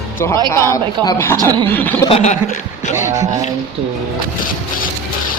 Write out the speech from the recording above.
So, Oh, ikaw, ikaw. One, two.